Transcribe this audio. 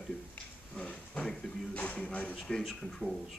Take the view that the United States controls.